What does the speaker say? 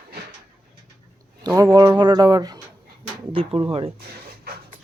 আমার বড় ভলেট আবার দীপুর ঘরে।